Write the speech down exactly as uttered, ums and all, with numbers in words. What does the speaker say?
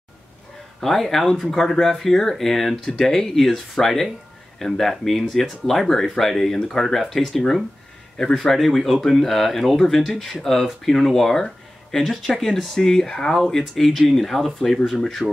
Hi, Alan from Cartograph here, and today is Friday, and that means it's Library Friday in the Cartograph tasting room. Every Friday we open uh, an older vintage of Pinot Noir and just check in to see how it's aging and how the flavors are maturing.